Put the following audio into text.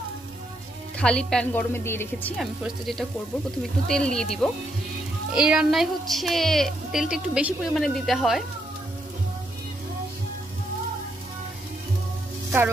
খালি প্যান গরমে দিয়ে রেখেছি। আমি ফার্স্টে যেটা করব, প্রথমে একটু তেল দিয়ে দিব। এই রান্নায় হচ্ছে তেলটা একটু বেশি পরিমাণে দিতে হয়, কারণ